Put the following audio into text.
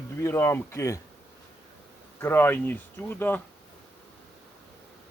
Дві рамки крайні сюди.